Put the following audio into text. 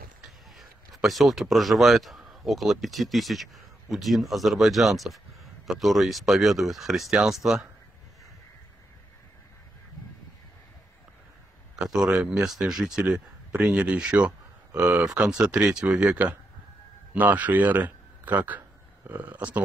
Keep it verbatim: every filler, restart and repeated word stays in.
В поселке проживает около пяти тысяч удин-азербайджанцев, которые исповедуют христианство, которое местные жители приняли еще э, в конце третьего века нашей эры как э, основ.